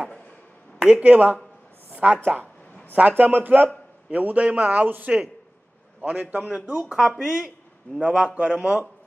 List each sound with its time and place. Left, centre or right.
0.7 s a sound: centre
1.0 s a man's voice: right
1.9 s a sound: right
2.9 s a man's voice: right
4.1 s a man's voice: right
6.3 s speech: right
7.0 s speech: centre
8.0 s speech: right